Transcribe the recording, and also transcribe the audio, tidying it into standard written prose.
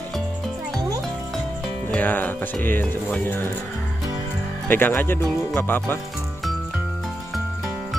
Ini? Ya, kasihin semuanya. Pegang aja dulu, nggak apa-apa.